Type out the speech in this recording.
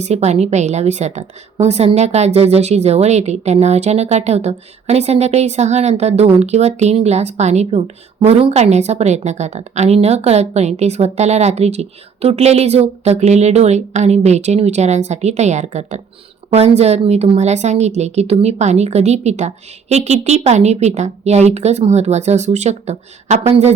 पाणी प्यायला विसरतात. मग संध्याकाळ जसजशी जवळ येते, त्यांना अचानक आठवतं आणि संध्याकाळी 6 नंतर 2 किंवा 3 ग्लास पाणी पिऊन भरून काढण्याचा प्रयत्न करतात आणि न कळतपणे ते स्वतःला रात्रीची तुटलेली झोप, थकलेले डोळे आणि बेचैन विचारांसाठी तयार करतात. पण जर मी तुम्हाला सांगितले की तुम्ही पाणी कधी पिता हे किती पाणी पिता या इतकंच महत्त्वाचं असू शकतं. आपण जर